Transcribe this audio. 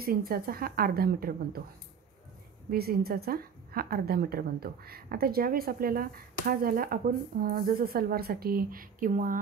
इंचाचा हा अर्धा मीटर बनतो, 20 इंचाचा हा अर्धा मीटर बनतो. आता ज्यावेळेस आपल्याला हा झाला, आपण जसं सलवारसाठी किंवा